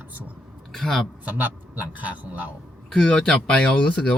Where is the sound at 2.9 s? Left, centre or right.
Centre.